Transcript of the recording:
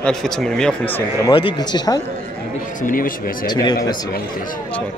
1850 درهم. وهذه قلتي شحال؟ هذيك 8 باش بعتها. 38. 37. تبارك.